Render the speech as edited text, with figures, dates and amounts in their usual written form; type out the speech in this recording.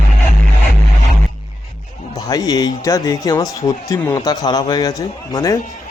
ভাই এইটা দেখে আমার সত্যি মাথা খারাপ হয়ে গেছে, মানে।